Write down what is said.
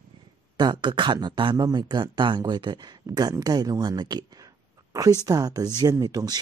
ta kakhatna taanv bammei taanv guay tei ganv kailou nganvna ki Khrista ta nzianmei tuang.